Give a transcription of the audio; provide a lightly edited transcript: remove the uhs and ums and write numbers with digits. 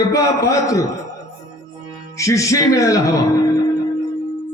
कृपा पात्र शिष्य मिळायला हवा.